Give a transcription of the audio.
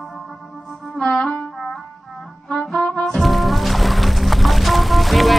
You see where